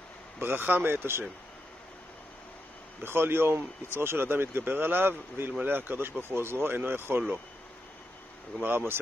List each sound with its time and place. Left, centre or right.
0.4 s a man's voice: right
3.0 s a man's voice: right
8.6 s a man's voice: right